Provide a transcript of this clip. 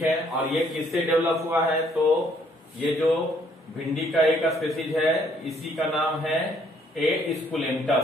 है, और ये किससे डेवलप हुआ है? तो ये जो भिंडी का एक स्पीसीज है इसी का नाम है ए स्कुलेंटस।